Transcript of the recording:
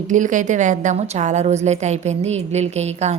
ఇడ్లీలకైతే వేద్దాము, చాలా రోజులైతే అయిపోయింది ఇడ్లీలకి వేయక.